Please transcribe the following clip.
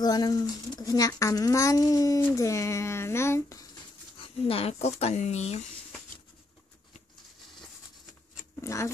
이거는 그냥 안 만들면 나을 것 같네요.